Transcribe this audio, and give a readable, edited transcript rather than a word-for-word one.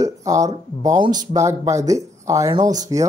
Are bounced back by the ionosphere.